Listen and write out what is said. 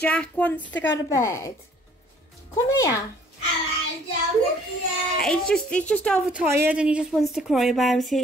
Jack wants to go to bed. Come here. He's just overtired and he just wants to cry about it.